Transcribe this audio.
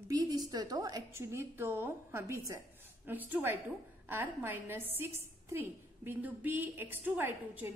बी दिसतोय तो ॲक्च्युली तो हा बीच आहे. X2 y2 are -6 3. बिंदू बी x2 y2 चे.